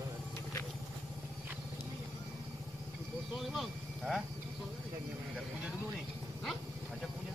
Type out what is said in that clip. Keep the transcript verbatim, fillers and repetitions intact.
Kosong ni bang. Ha? Kosong ni. Macam punya dulu ni. Ha? Macam punya.